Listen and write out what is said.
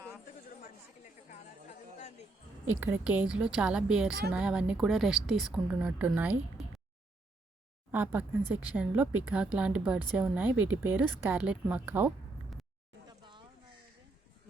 ఇక్కడ కేజ్లో చాలా బియర్స్ ఉన్నాయి. అవన్నీ కూడా రెస్ట్ తీసుకుంటున్నట్టున్నాయి. ఆ పక్కన సెక్షన్లో పికాక్ లాంటి బర్డ్సే ఉన్నాయి. వీటి పేరు స్కార్లెట్ మకావ్.